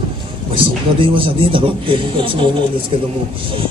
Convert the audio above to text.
お前そんな電話じゃねえだろって僕はいつも思うんですけども。